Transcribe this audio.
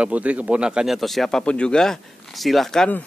Putri, keponakannya atau siapapun juga, silahkan.